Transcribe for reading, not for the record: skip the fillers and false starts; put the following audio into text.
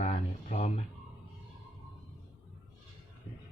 เนี่ยพร้อมไหม